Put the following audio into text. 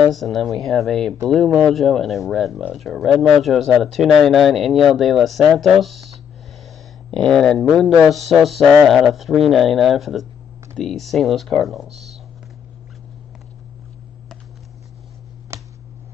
And then we have a blue mojo and a red mojo. Red mojo is out of 299, Enyel de los Santos. And Edmundo Sosa out of 399 for the St. Louis Cardinals.